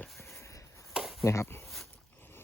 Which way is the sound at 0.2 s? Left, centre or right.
Left.